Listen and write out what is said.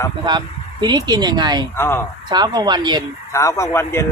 นะครับ ทีนี้กินยังไง อ๋อ เช้ากลางวันเย็น เช้ากลางวันเย็น.